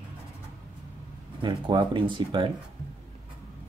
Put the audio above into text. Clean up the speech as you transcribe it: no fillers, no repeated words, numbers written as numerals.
La alcoba principal.